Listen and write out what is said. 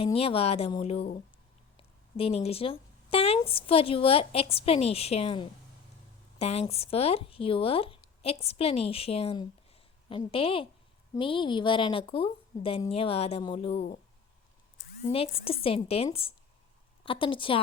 ధన్యవాదములు. దీని ఇంగ్లీష్లో "Thanks for your explanation." Thanks for your explanation అంటే మీ వివరణకు ధన్యవాదములు. నెక్స్ట్ సెంటెన్స్, అతను.